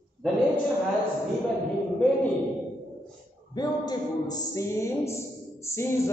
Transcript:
The nature has given him many beautiful scenes, seasons.